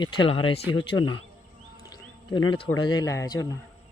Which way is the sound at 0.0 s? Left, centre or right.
Centre.